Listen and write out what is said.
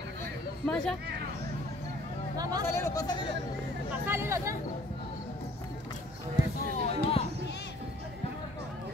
Más allá. Pásale, pásale. Pásale allá.